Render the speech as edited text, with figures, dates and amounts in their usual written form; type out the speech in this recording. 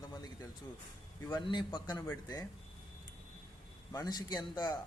ఎంతమందికి తెలుసు? ఇవన్నీ పక్కన పెడితే మనిషికి ఎంత